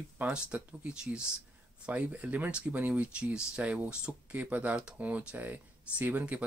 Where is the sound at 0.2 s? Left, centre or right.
Centre.